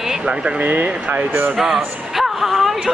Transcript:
หลังจากนี้ใครเจอก็